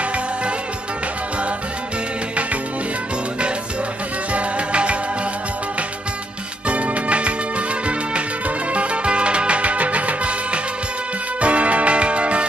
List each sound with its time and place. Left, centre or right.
4.3 s music: right
6.7 s music: right
8.7 s music: right